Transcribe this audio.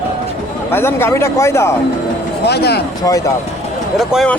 ভাইজান, গাভিটা কয় দাঁত? 6 দাঁত। 6 দাঁত। এটা কয় মাস?